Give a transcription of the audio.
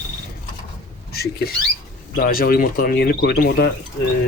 Bu şekil. Daha Java yumurtalarını yeni koydum. O da